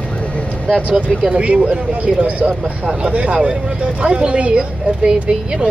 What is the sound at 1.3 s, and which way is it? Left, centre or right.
Speech, right.